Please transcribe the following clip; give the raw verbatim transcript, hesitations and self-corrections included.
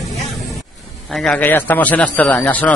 Venga, que ya estamos en Ámsterdam, ya son.